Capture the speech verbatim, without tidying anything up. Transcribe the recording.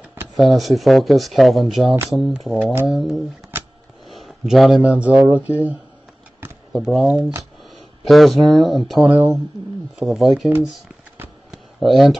Fantasy Focus, Calvin Johnson for the Lions. Johnny Manziel rookie for the Browns. Pilsner Antonio for the Vikings. Or Antonio.